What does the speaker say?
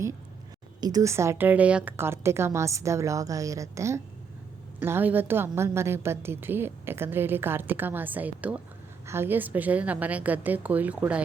ಇದು ಸ್ಯಾಟರ್ಡೆಯ ಕಾರ್ತಿಕ ಮಾಸದ ವ್ಲಾಗ್ ಆಗಿರುತ್ತೆ. ನಾವಿವತ್ತು ಅಮ್ಮನ ಮನೆಗೆ ಬಂದಿದ್ವಿ, ಯಾಕಂದರೆ ಇಲ್ಲಿ ಕಾರ್ತಿಕ ಮಾಸ ಇತ್ತು. ಹಾಗೆ ಸ್ಪೆಷಲಿ ನಮ್ಮನೆ ಗದ್ದೆ ಕೊಯ್ಲು ಕೂಡ.